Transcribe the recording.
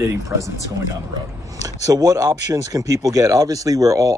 Presence going down the road. So what options can people get? Obviously, we're all